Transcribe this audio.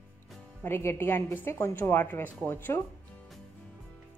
మరి గట్టిగా అనిపిస్తే కొంచెం వాటర్ వేసుకోవచ్చు.